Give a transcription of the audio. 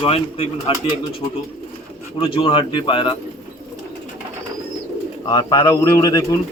Joint দেখুন, হাড্ডি একদম ছোট, পুরো জোর হাড্ডির পায়রা। আর পায়রা উড়ে উড়ে দেখুন।